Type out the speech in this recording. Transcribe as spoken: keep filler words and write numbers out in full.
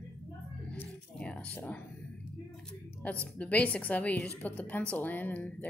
Yeah, so that's the basics of it. You just put the pencil in and there.